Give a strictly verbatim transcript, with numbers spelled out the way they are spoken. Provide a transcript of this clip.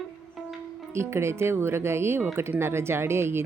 ఇక్కడైతే ఊరగాయ ఒకటిన్నర జాడి అయ్యింది.